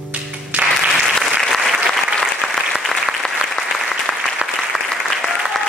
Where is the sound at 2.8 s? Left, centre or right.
Centre.